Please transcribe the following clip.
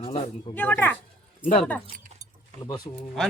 நல்லா இருக்கும். இந்தா இருக்கு அந்த பஸ்.